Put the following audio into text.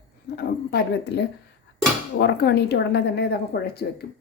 പരുവത്തിൽ ഉറക്കം എണീറ്റ് ഉടനെ തന്നെ ഇതൊക്കെ കുഴച്ച് വെക്കും.